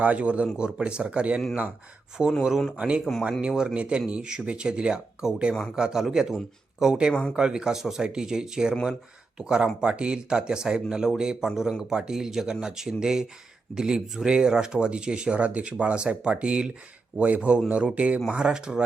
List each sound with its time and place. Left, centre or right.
0.0 s speech: right
3.0 s speech: centre
3.4 s speech: centre